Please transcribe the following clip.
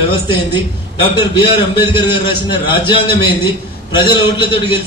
వ్యవస్థ ఏంది, doctor BR Ambedkar గారు రాసిన రాజ్యాంగం ఏంది, ప్రజల ఓట్లతోటి గెలిచిన.